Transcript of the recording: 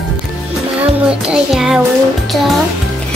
Мамо, та я.